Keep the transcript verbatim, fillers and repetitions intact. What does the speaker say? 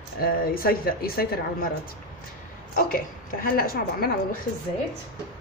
يسيطر يسيطر على المرض. Okay، فهلا شو عم بعمل؟ عم ببخ الزيت.